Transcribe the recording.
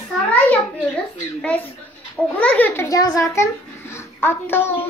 Saray yapıyoruz. Biz okula götüreceğiz zaten. Aptal.